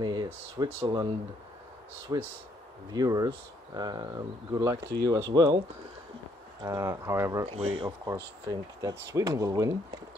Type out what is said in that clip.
Swiss viewers, good luck to you as well. However, we of course think that Sweden will win.